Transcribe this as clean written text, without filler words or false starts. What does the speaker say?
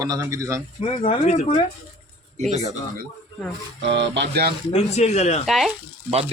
50 आणि किती सांग? इथं घ्या, आता सांगेल. बाद्यान. 301 झाल्या. काय? बाद्यान.